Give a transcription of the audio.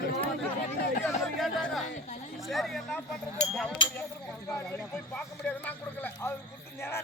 கேட்டாங்க. சரி, என்ன பண்றது? அடிக்கடி போய் பார்க்க முடியாது, நான் கொடுக்கல. அவர் கொடுத்து.